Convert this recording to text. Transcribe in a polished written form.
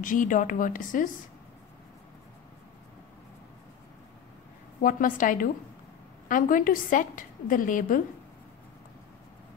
G dot vertices, what must I do? I'm going to set the label.